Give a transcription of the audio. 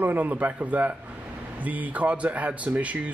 Following on the back of that, the cards that had some issues